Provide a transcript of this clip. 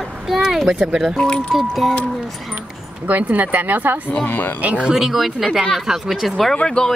Guys. What's up, Gordo? Going to Daniel's house. Going to Nathaniel's house? Oh my Lord. Including going to Nathaniel's house, which is where we're going.